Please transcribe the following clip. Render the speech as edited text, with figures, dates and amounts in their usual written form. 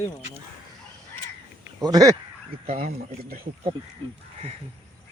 ഒരേ ഇത് കാണണം, ഇതിന്റെ ഹുക്കപ്പ്.